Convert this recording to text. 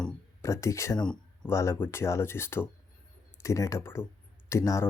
ప్రతి క్షణం వాళ్ళ గురించి ఆలోచిస్తూ తినేటప్పుడు తిన్నారో.